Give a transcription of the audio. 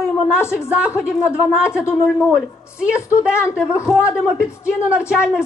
Наших заходів на 12:00. Всі студенти виходимо під стіни навчальних.